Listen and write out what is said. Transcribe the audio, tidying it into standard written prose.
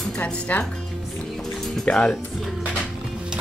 Got stuck? You got it.